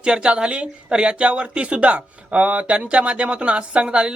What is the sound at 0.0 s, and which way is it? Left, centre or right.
Speech, right.